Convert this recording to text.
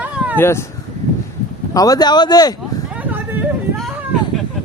Yes, आवाज दे, आवाज दे.